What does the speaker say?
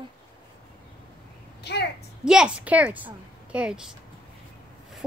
Carrots. Yes, carrots. Oh. Carrots.